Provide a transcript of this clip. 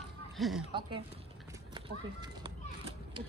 হ্যাঁ। ওকে ওকে।